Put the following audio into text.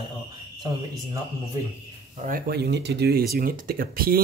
Or some of it is not moving. Alright, what you need to do is you need to take a pin.